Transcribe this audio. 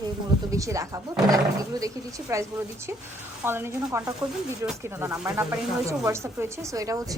মূলত বেশি দেখাবো। তো দেখেন, এগুলো দেখিয়ে দিচ্ছি, প্রাইস বলে দিচ্ছি। অনলাইনের জন্য কন্ট্যাক্ট করবেন, ভিডিও স্ক্রিনে নাম্বার নাম্বার রয়েছে, হোয়াটসঅ্যাপ রয়েছে। সো এটা হচ্ছে।